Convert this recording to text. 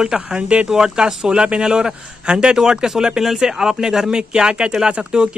100 वाट का solar panel और 100 वाट के सोलर पैनल से आप अपने घर में क्या क्या चला सकते हो,